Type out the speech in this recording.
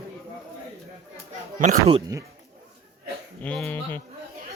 มันขึ้น